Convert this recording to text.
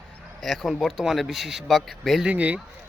এখন বর্তমানে বেশিরভাগ বিল্ডিংয়ে।